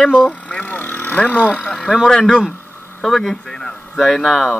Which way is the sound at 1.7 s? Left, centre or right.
Centre.